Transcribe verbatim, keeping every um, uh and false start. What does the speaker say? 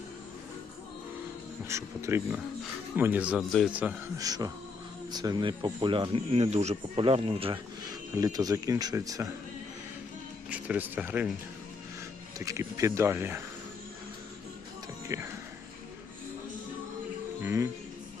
Якщо потрібно. Мені здається, що це не популярно, не дуже популярно, вже літо закінчується. чотириста гривень. Такі педалі. Такі. М.